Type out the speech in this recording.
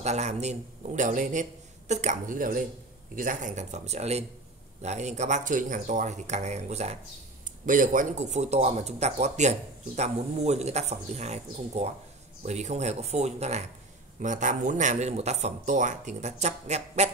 Ta làm nên cũng đều lên hết, tất cả mọi thứ đều lên thì cái giá thành sản phẩm sẽ lên. Đấy, nên các bác chơi những hàng to này thì càng ngày càng có giá. Bây giờ có những cục phôi to mà chúng ta có tiền, chúng ta muốn mua những cái tác phẩm thứ hai cũng không có, bởi vì không hề có phôi chúng ta làm. Mà ta muốn làm lên một tác phẩm to ấy, thì người ta chắp ghép bét.